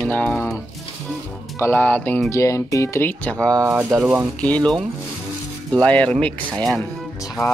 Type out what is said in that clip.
Ng kalahating GMP3 tsaka 2 kilong flyer mix. Ayan. Tsaka